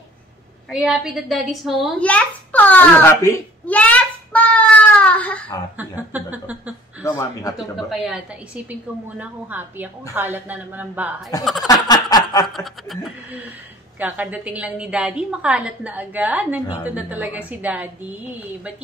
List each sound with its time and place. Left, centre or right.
0.7 s a child's voice: centre
5.8 s a woman's voice: centre
7.0 s a sound: centre
7.5 s a woman's voice: centre
9.2 s a woman's voice: centre
11.6 s a sound: centre
12.5 s a woman's voice: centre